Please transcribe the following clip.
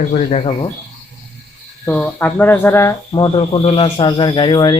করে দেখাবো। তো আপনারা যারা motor controller, charger, গাড়ি ওয়ারিং।